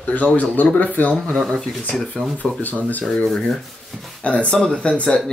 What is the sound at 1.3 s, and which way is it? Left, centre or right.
Speech, centre.